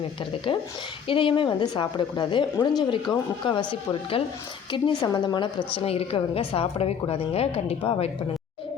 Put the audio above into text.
வைக்கிறதுக்கு. இதையுமே வந்து சாப்பிடக்கூடாது. முடிஞ்ச வரைக்கும் முக்கால்வாசி பொருட்கள் கிட்னி சம்மந்தமான பிரச்சனை இருக்கவங்க சாப்பிடவே கூடாதுங்க. கண்டிப்பாக அவாய்ட் பண்ணுங்க.